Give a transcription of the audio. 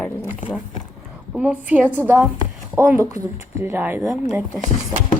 Gördüğünüz gibi. Bunun fiyatı da 19,5 liraydı. Netleşirse.